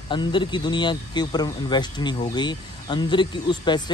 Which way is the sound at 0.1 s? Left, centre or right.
Centre.